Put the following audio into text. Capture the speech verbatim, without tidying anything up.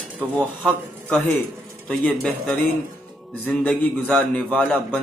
तो वो हक कहे, तो ये बेहतरीन ज़िंदगी गुजारने वाला।